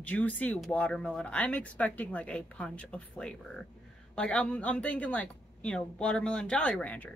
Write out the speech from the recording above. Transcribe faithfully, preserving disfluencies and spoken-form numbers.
Juicy watermelon. I'm expecting like a punch of flavor. Like I'm, I'm thinking like, you know, watermelon Jolly Rancher.